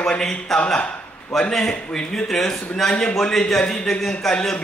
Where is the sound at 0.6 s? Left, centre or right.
Left.